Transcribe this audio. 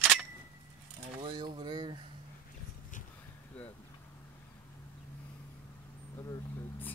All the way over there to that other fence.